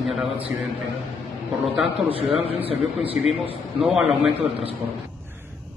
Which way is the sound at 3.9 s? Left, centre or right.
Centre.